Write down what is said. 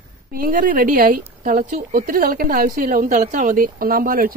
മീൻകറി റെഡിയായി. തിളച്ചു. ഒത്തിരി തിളക്കേണ്ട ആവശ്യമില്ല, ഒന്ന് തിളച്ചാൽ മതി. ഒന്നാം പാൽ ഒഴിച്ച്.